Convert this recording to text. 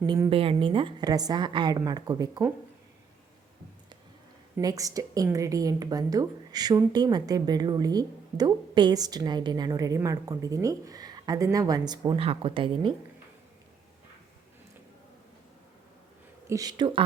ನಿಂಬೆಹಣ್ಣಿನ ರಸ ಆ್ಯಡ್ ಮಾಡ್ಕೋಬೇಕು. ನೆಕ್ಸ್ಟ್ ಇಂಗ್ರೀಡಿಯೆಂಟ್ ಬಂದು ಶುಂಠಿ ಮತ್ತು ಬೆಳ್ಳುಳ್ಳಿದು ಪೇಸ್ಟನ್ನ ಇಲ್ಲಿ ನಾನು ರೆಡಿ ಮಾಡ್ಕೊಂಡಿದ್ದೀನಿ. ಅದನ್ನು 1 ಸ್ಪೂನ್ ಹಾಕೋತಾ ಇದ್ದೀನಿ. ಇಷ್ಟು.